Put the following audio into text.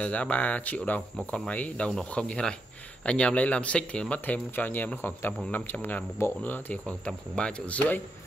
Giá 3 triệu đồng một con máy đầu nổ không như thế này. Anh em lấy lam xích thì mất thêm cho anh em nó khoảng tầm khoảng 500 ngàn một bộ nữa, thì khoảng tầm khoảng 3,5 triệu.